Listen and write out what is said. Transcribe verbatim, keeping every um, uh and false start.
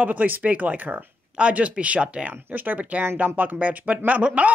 Publicly speak like her. I'd just be shut down. You're stupid, Karen, dumb fucking bitch. But